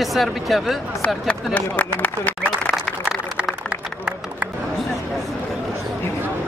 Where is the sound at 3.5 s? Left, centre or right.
Centre.